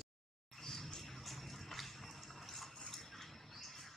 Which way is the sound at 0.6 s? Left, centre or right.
Centre.